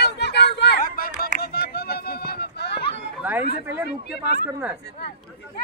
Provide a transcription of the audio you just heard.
Line से पहले रुक के पास करना है।